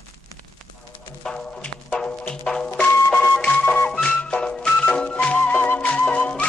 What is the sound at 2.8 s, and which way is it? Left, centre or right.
Music, left.